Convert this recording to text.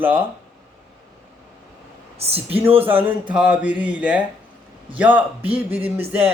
Spinoza'nın tabiriyle ya birbirimize.